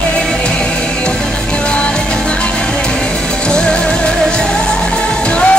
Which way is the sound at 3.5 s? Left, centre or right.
Centre.